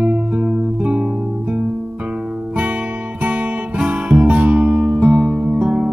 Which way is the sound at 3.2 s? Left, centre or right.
Right.